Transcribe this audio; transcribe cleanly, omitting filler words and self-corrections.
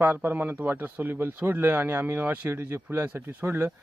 फार प्रमाणात water soluble सोडलं आणि अमिनो ॲसिड जे फुलांसाठी सोडलं.